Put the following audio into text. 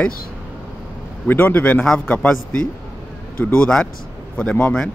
We don't even have capacity to do that for the moment.